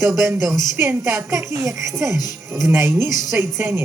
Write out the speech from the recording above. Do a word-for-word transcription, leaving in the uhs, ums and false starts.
To będą święta takie, jak chcesz, w najniższej cenie.